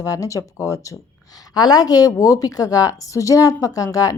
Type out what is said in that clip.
వారిని చెప్పుకోవచ్చు. అలాగే ఓపికగా, సృజనాత్మకంగా.